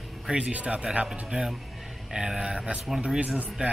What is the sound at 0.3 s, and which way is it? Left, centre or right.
Speech, right.